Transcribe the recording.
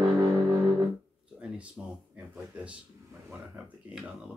So any small amp like this, you might want to have the gain on a little.